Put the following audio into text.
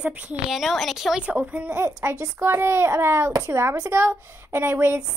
It's a piano, and I can't wait to open it. I just got it about 2 hours ago, and I waited.